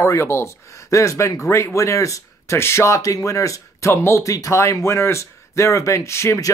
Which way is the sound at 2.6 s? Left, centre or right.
Left.